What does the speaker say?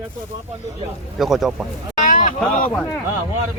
154 રૂપિયા. 154. હા.